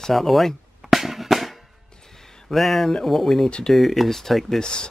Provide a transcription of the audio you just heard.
Out the way. Then what we need to do is take this